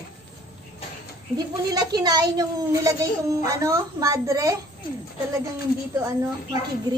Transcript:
Hindi po nila kinain yung nilagay kong ano, madre. Talagang hindi to ano, makigri.